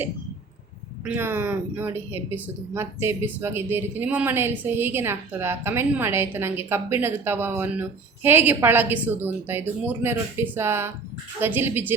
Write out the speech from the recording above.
ನೋಡಿ ಎಬ್ಬಿಸುವುದು, ಮತ್ತೆ ಎಬ್ಬಿಸುವಾಗ ಇದೇ ರೀತಿ. ನಿಮ್ಮ ಮನೆಯಲ್ಲಿ ಸಹ ಹೀಗೇನೆ ಆಗ್ತದಾ? ಕಮೆಂಟ್ ಮಾಡಿ ಆಯಿತಾ ನನಗೆ, ಕಬ್ಬಿಣದ ತವವನ್ನು ಹೇಗೆ ಪಳಗಿಸುವುದು ಅಂತ. ಇದು ಮೂರನೇ ರೊಟ್ಟಿ ಸಹ ಗಜಿಲ್ ಬಿಜಿಲ್.